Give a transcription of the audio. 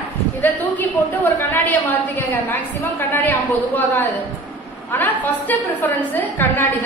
இதை தூக்கி போட்டு ஒரு கண்ணாடியை மாத்திக்கங்க. மேக்சிமம் கண்ணாடி 50 ரூபா தான் இது. ஆனா ஃபர்ஸ்ட் ப்ரிஃபரன்ஸ் கண்ணாடி.